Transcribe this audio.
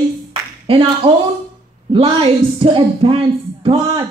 In our own lives to advance God.